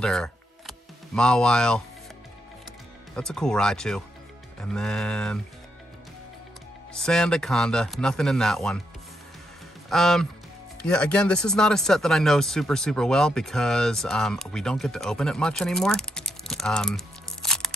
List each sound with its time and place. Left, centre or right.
0.0 s music: centre
3.2 s speech: centre
6.9 s speech: centre
9.8 s speech: centre